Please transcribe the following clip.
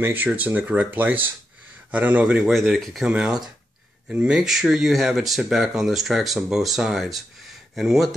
Make sure it's in the correct place. I don't know of any way that it could come out. And make sure you have it sit back on those tracks on both sides. And what